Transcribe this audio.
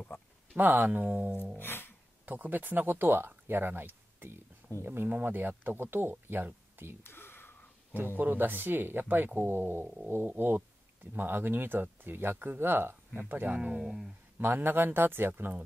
うか。まあ特別なことはやらないっていう。でも今までやったことをやるっていうところだし、やっぱりこう、まあ、アグニミトラっていう役が、やっぱり真ん中に立つ役なの。